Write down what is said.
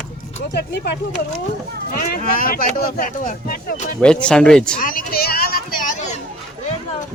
चटणी पाठवू करू. Veg sandwich.